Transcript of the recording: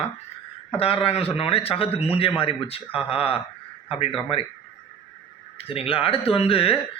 அதை ஆடுறாங்கன்னு சொன்ன உடனே சகத்துக்கு மூஞ்சே மாறி போச்சு, ஆஹா அப்படின்ற மாதிரி. சரிங்களா? அடுத்து வந்து